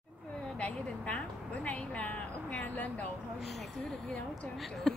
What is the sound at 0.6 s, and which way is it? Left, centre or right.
Speech, left.